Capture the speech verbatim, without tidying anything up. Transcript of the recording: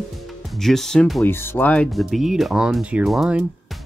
Just simply slide the bead onto your line.